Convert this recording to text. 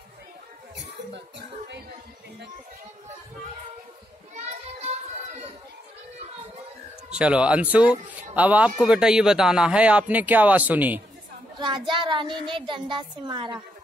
चलो अंशु, अब आपको बेटा ये बताना है, आपने क्या आवाज़ सुनी? राजा रानी ने डंडा से मारा।